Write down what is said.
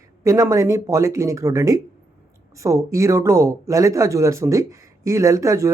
Pinnamaneni polyclinic road అండి. So ఈ రోడ్లో లలిత జ్యువెలర్స్ ఉంది. ఈ లలిత జ్యువెలర్స్.